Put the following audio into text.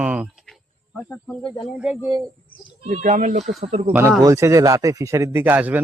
Phone করে জানিয়ে দেয় যে গ্রামের লোককে সতর্ক। মানে বলছে যে রাতে ফিশারির দিকে আসবেন।